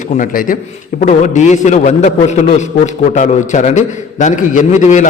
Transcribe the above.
చూసుకున్నట్లయితే ఇప్పుడు డిఎస్సిలో 100 పోస్టులు స్పోర్ట్స్ కోటాలో ఇచ్చారండి. దానికి 8,000.